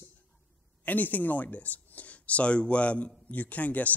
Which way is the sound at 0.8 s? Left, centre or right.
Left.